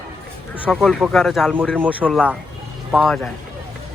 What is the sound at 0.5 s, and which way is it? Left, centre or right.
Speech, centre.